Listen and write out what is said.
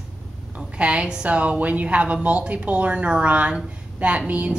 Okay, so when you have a multipolar neuron, that means